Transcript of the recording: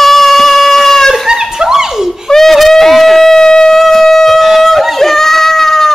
I got a toy! Yeah!